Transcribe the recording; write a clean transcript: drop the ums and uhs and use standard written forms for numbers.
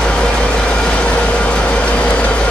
(no speech)